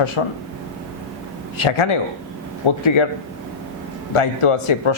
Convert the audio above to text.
প্রশাসন, সেখানেও পত্রিকার দায়িত্ব আছে।